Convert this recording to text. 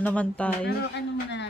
Naman tayo. Pero ano muna.